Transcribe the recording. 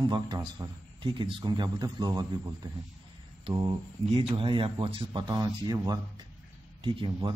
Work transfer, ठीक है, जिसको हम क्या बोलते हैं, फ्लो वर्क भी बोलते हैं। तो ये जो है ये आपको अच्छे से पता होना चाहिए वर्क, ठीक है, वर्क।